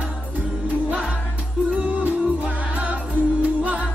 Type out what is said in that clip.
Ooh, ah, ooh, ah, ooh, ah.